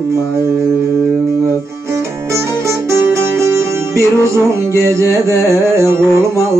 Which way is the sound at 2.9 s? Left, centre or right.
Right.